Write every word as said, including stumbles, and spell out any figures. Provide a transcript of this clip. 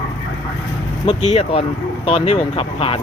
เมื่อกี้อะตอนตอนที่ผมขับผ่าน